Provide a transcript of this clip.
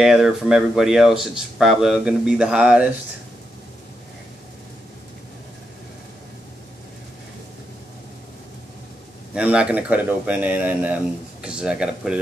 Gather from everybody else, it's probably going to be the hottest. And I'm not going to cut it open, and because I got to put it